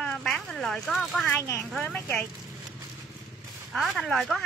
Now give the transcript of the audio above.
Bán Thanh lời có 2.000 thôi mấy chị. Ở Thanh lời có.